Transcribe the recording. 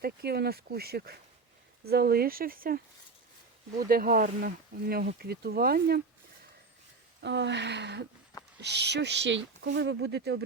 Такий у нас кущик залишився. Буде гарно у нього квітування. Що ще? Коли ви будете